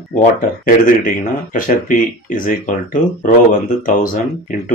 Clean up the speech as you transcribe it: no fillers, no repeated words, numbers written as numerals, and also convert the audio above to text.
Water எடுத்துக்கிட்டிங்கன்னா pressure P is equal to rho வந்து 1000 into.